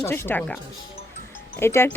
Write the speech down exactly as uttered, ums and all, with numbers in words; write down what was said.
পঞ্চাশ টাকা। এটা।